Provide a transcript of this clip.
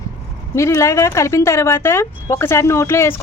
మీరు ఇలాగా కలిపిన తర్వాత ఒకసారి నోట్లో వేసుకుని.